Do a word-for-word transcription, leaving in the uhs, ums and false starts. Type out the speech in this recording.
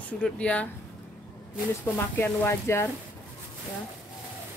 Sudut dia minus pemakaian wajar ya.